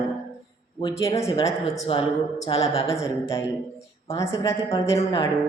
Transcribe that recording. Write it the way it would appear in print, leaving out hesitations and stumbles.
ఉజ్జయినిలో శివరాత్రి ఉత్సవాలు చాలా బాగా జరుగుతాయి. మహాశివరాత్రి పర్వదినం నాడు.